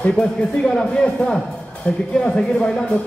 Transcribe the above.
Y pues que siga la fiesta, el que quiera seguir bailando.